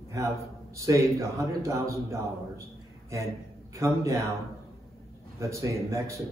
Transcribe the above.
Have saved $100,000 and come down, let's say in Mexico.